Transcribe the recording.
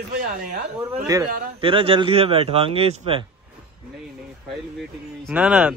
तेरा जल्दी से बैठवाएंगे इस पे। नहीं नहीं, फाइल वेटिंग में ना ना।